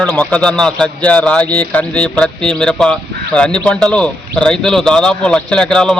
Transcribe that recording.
మొక్కజొన్న, సజ్జ, రాగి, కంది, ప్రత్తి, మిరప మరి అన్ని పంటలు రైతులు దాదాపు లక్షల ఎకరాలు.